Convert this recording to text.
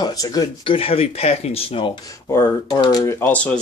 Oh, it's a good heavy packing snow, or also as